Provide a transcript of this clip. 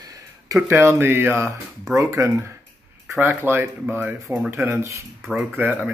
Took down the broken Tracklite. My former tenants broke that.